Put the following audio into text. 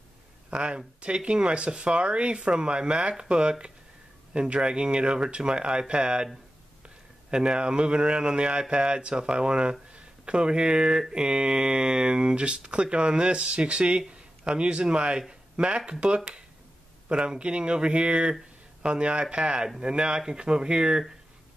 I'm taking my Safari from my MacBook and dragging it over to my iPad. And now I'm moving around on the iPad, so if I want to come over here and just click on this, you see I'm using my MacBook, but I'm getting over here on the iPad. And now I can come over here.